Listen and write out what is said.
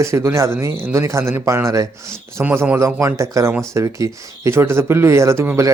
दोन्ही हातांनी, दोन्ही खांद्यांनी पाळणार आहे. समोर समोर जाऊन कॉन्टॅक्ट करा मस्तपैकी. हे छोटंसं पिल्लू आहे, ह्याला तुम्ही.